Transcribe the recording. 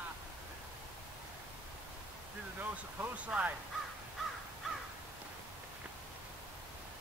Did a dose of post slide.